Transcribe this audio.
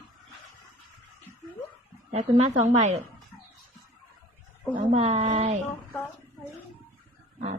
จับขึ้นมาสองใบลูก สองใบ